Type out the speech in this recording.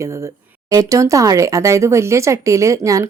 ഏറ്റവും താഴെ, അതായത് വലിയ ചട്ടിയിൽ ഞാൻ